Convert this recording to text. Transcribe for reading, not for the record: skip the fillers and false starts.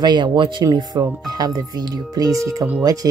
Where you're watching me from, I have the video. Please, you can watch it.